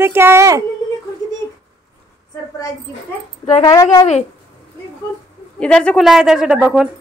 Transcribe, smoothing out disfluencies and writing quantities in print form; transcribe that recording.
क्या है? ले, ले, ले, खोल के देख, सरप्राइज गिफ्ट है। दिखाएगा क्या अभी? ले, खोल। इधर से खुला है, इधर से डब्बा खोल।